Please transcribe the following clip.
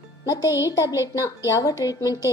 ಮತ್ತೆ ಈ ಟ್ಯಾಬ್ಲೆಟ್ನ ಯಾವ ಟ್ರೀಟ್ಮೆಂಟ್ಗೆ